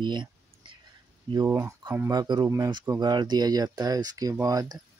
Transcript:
ये जो खंभा के रूप में उसको गाड़ दिया जाता है। इसके बाद।